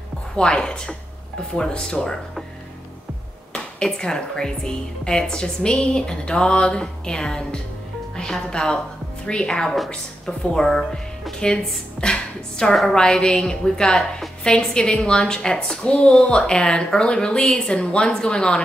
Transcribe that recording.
Quiet before the storm. It's kind of crazy. It's just me and the dog, and I have about 3 hours before kids start arriving. We've got Thanksgiving lunch at school and early release, and one's going on.